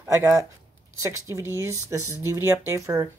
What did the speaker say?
I got 6 DVDs. This is DVD update for